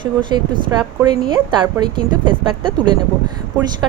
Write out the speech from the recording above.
ঘষে একটু স্ক্রাব করে নিয়ে তারপরেই কিন্তু ফেস প্যাকটা তুলে নেব। পরিষ্কার।